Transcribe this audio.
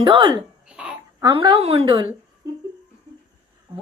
মন্ডল? আমরাও মন্ডল।